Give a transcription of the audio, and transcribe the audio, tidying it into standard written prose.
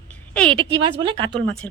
এই এটা কি মাছ বলে? কাতল মাছের।